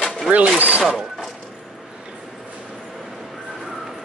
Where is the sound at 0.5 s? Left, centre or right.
Right.